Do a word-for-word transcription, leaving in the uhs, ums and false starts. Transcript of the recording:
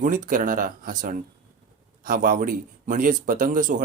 द्विगुणित करणारा हा सण. हा वावडी म्हणजेच पतंग सोहळा.